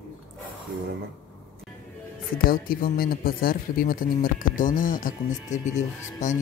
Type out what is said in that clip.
Сега отиваме на пазар в любимата ни Меркадона. Ако не сте били в Испания,